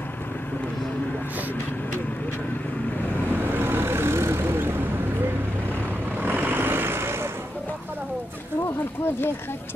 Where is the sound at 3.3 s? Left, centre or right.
Right.